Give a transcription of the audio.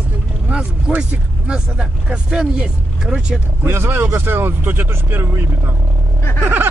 У нас Костик, у нас тогда Костен есть. Короче, это Не называй его Костен, он то тебя точно первый выебет, нахуй.